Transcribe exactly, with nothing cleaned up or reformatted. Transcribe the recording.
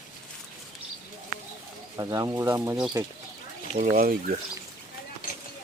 આ જાંબુડામાં જો કંઈક ઓલો આવી ગયો.